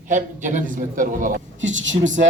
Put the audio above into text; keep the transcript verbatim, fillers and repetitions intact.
Hem genel hizmetler olarak hiç kimse.